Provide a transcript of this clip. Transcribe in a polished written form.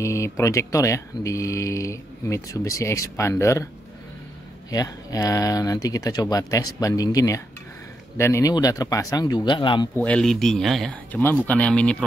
Projector ya di Mitsubishi Xpander ya. Nanti kita coba tes bandingin ya. Dan ini udah terpasang juga lampu LED-nya ya, cuma bukan yang mini.